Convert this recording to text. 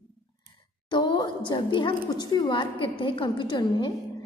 तो जब भी हम कुछ भी वर्क करते हैं कंप्यूटर में,